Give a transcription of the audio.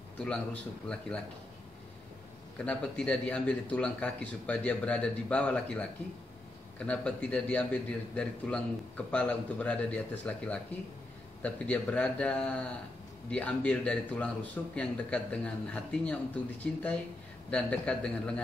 Tulang rusuk laki-laki. Kenapa tidak diambil di tulang kaki supaya dia berada di bawah laki-laki? Kenapa tidak diambil dari tulang kepala untuk berada di atas laki-laki? Tapi dia berada diambil dari tulang rusuk yang dekat dengan hatinya untuk dicintai dan dekat dengan lengan.